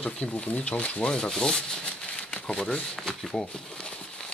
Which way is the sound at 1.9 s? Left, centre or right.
Left.